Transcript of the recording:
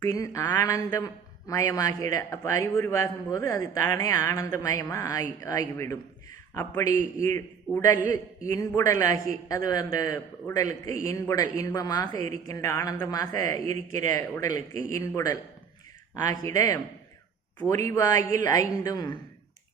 பின் ஆனந்தமயமாகிட, அப்போ அறிவுருவாகும் போது அது தானே ஆனந்தமயமாக ஆகிவிடும். அப்படி உடல் இன்புடலாகி, அது அந்த உடலுக்கு இன்புடல், இன்பமாக இருக்கின்ற ஆனந்தமாக இருக்கிற உடலுக்கு இன்புடல் ஆகிட, பொறிவாயில் ஐந்தும்.